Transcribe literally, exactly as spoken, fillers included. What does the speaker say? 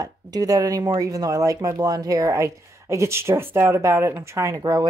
do that anymore, even though I like my blonde hair. I, I get stressed out about it, and I'm trying to grow it.